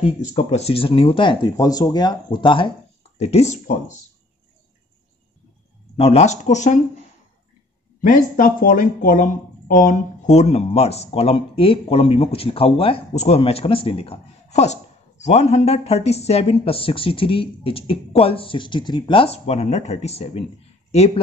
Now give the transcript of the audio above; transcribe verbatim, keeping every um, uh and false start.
कि इसका प्रोसीजर नहीं होता है, तो ये फॉल्स हो गया, होता है, that is false. Now last question, match the following column on whole numbers. Column A column B में कुछ लिखा हुआ है, उसको हम मैच करना इसलिए लिखा। First one hundred thirty seven plus sixty three is equal sixty three plus one hundred thirty seven. A plus.